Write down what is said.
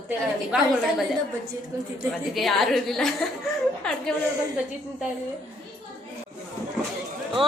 ಇವಾಗ ಹೊರಗಡೆ ಬಂದೆ. ಬಜ್ಜಿ ಇಟ್ಕೊಂತಿದ್ದೆ. ಅದಕ್ಕೆ ಯಾರು ಇರಲಿಲ್ಲ. ಅಡುಗೆ ಮನೆ ಬಂದು ಬಜ್ಜಿ ತಿಂತಾ ಇದೀವಿ.